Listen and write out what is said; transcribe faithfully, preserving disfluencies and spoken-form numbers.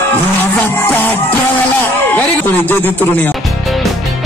Very good. ఇజ్జత్.